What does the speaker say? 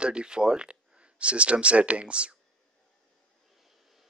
the default system settings.